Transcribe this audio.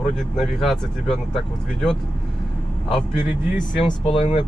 Вроде навигация тебя так вот ведет, а впереди 7,5.